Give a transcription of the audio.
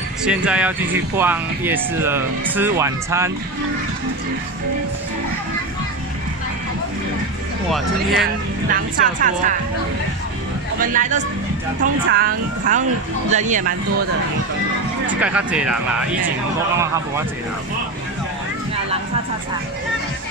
现在要进去逛夜市了，吃晚餐。哇，今天人差差差。我们来的通常好像人也蛮多的。这个较济人啦，以前我感觉较无遐济人。人差差差。